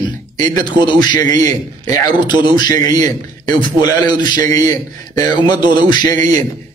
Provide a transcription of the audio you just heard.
Ee dadkooda u sheegayeen, ee caruurtooda u sheegayeen, ee walaalahooda u sheegayeen, ee ummadooda u sheegayeen.